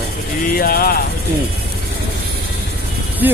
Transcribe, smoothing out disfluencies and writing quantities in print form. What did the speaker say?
ဒီဟာ။